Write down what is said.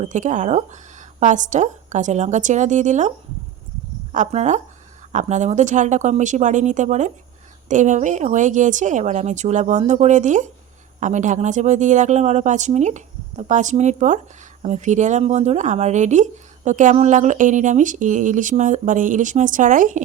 থেকে আরও 5টা কাঁচা লঙ্কা চেরা দিয়ে দিলাম। আপনারা আপনাদের মধ্যে ঝালটা কম বেশি বাড়িয়ে নিতে পারেন। তো এইভাবে হয়ে গিয়েছে। এবার আমি চুলা বন্ধ করে দিয়ে আমি ঢাকনা চেপে দিয়ে রাখলাম আরও 5 মিনিট। তো 5 মিনিট পর আমি ফিরে এলাম বন্ধুরা, আমার রেডি। তো কেমন লাগলো এই নিরামিষ ইলিশ মাছ, মানে ইলিশ মাছ ছাড়াই?